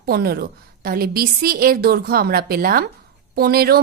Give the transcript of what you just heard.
15। তাহলে বিসি এর দৈর্ঘ্য আমরা পেলাম 15।